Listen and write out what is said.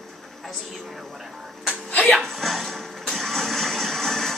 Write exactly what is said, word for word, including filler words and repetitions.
As human or whatever. Hiya!